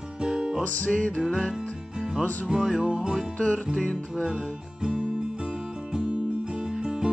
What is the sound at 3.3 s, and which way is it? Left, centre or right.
Music, left.